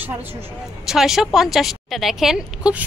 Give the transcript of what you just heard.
650। দেখেন খুব।